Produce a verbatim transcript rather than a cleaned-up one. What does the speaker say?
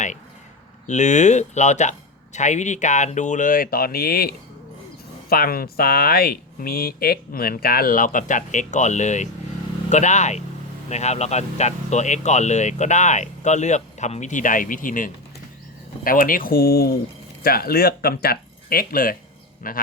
หรือเราจะใช้วิธีการดูเลยตอนนี้ ฝั่งซ้ายมี x เหมือนกัน เรากำจัด x ก่อนเลย ก็ได้ นะครับ เรากำจัดตัว x ก่อนเลยก็ได้ ก็เลือกทำวิธีใดวิธีหนึ่ง แต่วันนี้ครูจะเลือกกำจัด x เลย